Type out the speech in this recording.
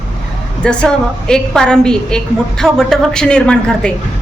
जसं एक पारंबी एक मोठा वटवृक्ष निर्माण करते.